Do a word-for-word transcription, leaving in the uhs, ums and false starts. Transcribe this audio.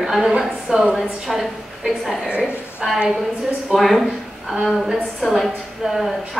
On a list. So let's try to fix that error by going to this form. Uh, let's select the